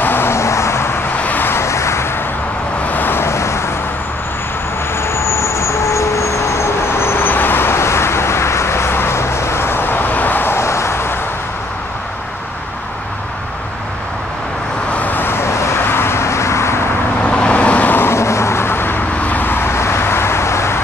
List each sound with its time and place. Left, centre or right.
0.0 s vehicle: left
1.1 s vehicle: left
2.9 s vehicle: left
4.9 s vehicle: left
15.0 s vehicle: left
17.2 s vehicle: centre
17.9 s vehicle: left